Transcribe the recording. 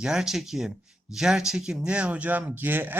Yer çekim. Yer çekim ne hocam? GM.